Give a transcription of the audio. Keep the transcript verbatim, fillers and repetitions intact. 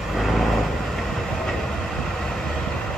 (no speech)